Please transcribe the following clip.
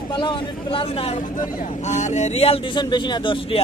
ভালা মানুষ প্লাস নাই। আর রিয়াল দিছইন বেশি না, 10 রিয়াল।